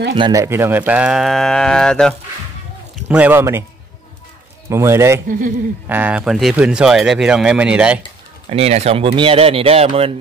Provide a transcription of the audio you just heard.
ນັ້ນແຫຼະພີ່ນ້ອງເອີຍ ປາໂຕ ເມື່ອຍບໍ່ມື້ນີ້? ບໍ່ເມື່ອຍເລີຍ. ເພິ່ນເທພື້ນຊ່ອຍໄດ້ພີ່ນ້ອງເອີຍ ມື້ນີ້ໄດ໋. ອັນນີ້ນະສອງຜົວເມຍເດີນີ້ເດີ ບໍ່ແມ່ນ